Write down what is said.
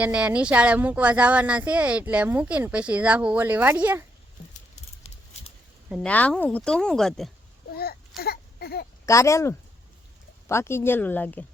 એને નિશાળે મૂકવા જવાના છે, એટલે મૂકીને પછી જાહુ ઓલી વાડીએ. અને આ હું તું શું ગતે? કારેલું પાકી ગયેલું લાગે.